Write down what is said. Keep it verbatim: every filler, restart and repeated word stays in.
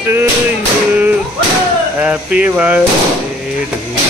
To you, happy birthday to.